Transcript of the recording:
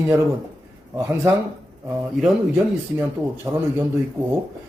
여러분, 항상 이런 의견이 있으면 또 저런 의견도 있고.